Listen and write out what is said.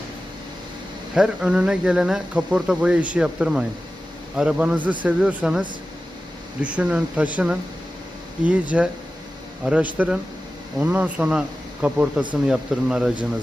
Her önüne gelene kaporta boya işi yaptırmayın. Arabanızı seviyorsanız düşünün, taşının, iyice araştırın. Ondan sonra kaportasını yaptırın aracınızın.